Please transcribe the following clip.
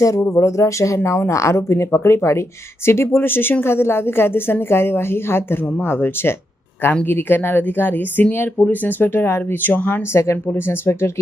Road, Vadodara શહેરનાઓના આરોપીને પકડી પાડી city police station ખાતે લાવી કાયદેસરની કાર્યવાહી હાથ ધરવામાં આવેલ છે. કામગીરી કરનાર અધિકારી senior police inspector RV Chauhan, second police inspector.